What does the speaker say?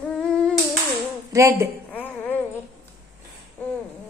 Red.